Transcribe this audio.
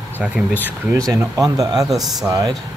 So I can be screws, and on the other side.